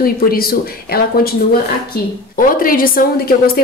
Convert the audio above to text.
E por isso ela continua aqui. Outra edição de que eu gostei